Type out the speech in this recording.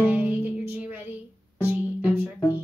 A, get your G ready, G, F sharp, E.